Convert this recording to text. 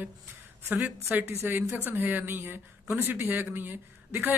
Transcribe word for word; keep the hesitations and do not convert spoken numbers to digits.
Cervicitis है, infection है या नहीं है, टोनिसिटी है या नहीं है, दिखाया।